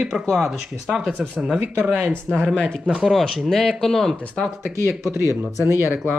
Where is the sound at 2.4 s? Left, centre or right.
Left.